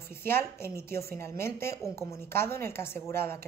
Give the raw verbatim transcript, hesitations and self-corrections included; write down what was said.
Oficial emitió finalmente un comunicado en el que aseguraba que.